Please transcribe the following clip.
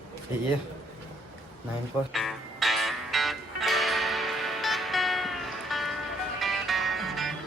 જઈએ નાઇન પર.